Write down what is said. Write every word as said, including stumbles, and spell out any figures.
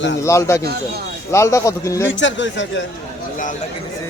লালটা কিনছেন, লালটা কত কিনলেন? লালটা কিনেছি।